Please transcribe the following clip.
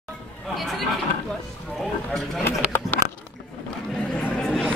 Into the.